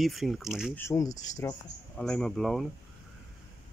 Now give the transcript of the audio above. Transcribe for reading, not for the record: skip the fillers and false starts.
Diervriendelijke manier, zonder te straffen, alleen maar belonen.